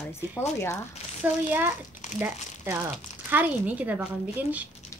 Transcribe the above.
Di follow ya. So ya, hari ini kita bakal bikin.